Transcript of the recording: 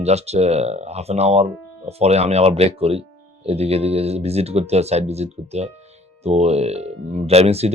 Just half an hour পরে আমি আবার ব্রেক করি, এদিকে এদিকে ভিজিট করতে হয়, সাইট ভিজিট করতে হয়। তো ড্রাইভিং সিটে।